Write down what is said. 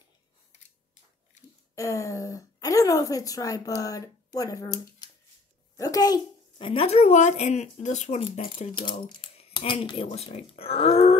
I don't know if it's right, but whatever. Okay, another one, and this one better go. And it was right.